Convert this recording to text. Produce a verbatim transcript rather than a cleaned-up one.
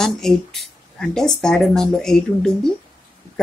Eight అంటే spider మ్యాన్లో eight ఉంటుంది.